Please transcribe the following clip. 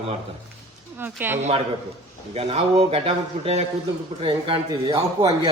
ಮಾಡ್ತಾರೆ. ಹಂಗೆ ಮಾಡಬೇಕು. ಈಗ ನಾವು ಗಡ್ಡ ಬಿಟ್ಬಿಟ್ರೆ, ಕೂದಲು ಬಿಟ್ಬಿಟ್ರೆ ಹೆಂಗ್ ಕಾಣ್ತೀವಿ, ಅವಕ್ಕೂ ಹಂಗೆ.